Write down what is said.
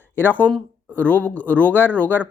এরকম Roger Roger.